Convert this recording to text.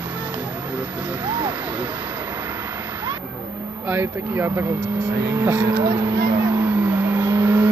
აერტე კი არ დაგავიწყდეს.